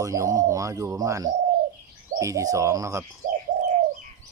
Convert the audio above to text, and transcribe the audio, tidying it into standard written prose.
หยุมหัวอยู่ประมาณ ปีที่ 2 นะครับ